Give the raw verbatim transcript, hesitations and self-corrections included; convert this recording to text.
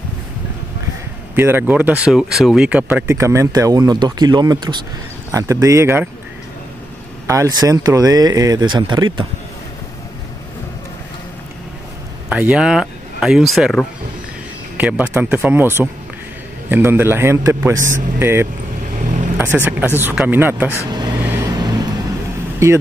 Piedras Gordas se, se ubica prácticamente a unos dos kilómetros antes de llegar al centro de, eh, de Santa Rita. Allá hay un cerro que es bastante famoso, en donde la gente pues eh, hace, hace sus caminatas. Y